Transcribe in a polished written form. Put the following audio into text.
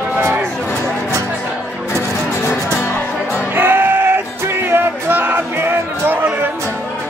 It's 3 o'clock in the morning.